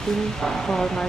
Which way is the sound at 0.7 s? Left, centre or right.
Centre.